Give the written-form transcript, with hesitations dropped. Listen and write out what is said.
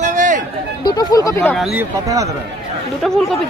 দুটো ফুলকপি দাও, দুটো ফুলকপি।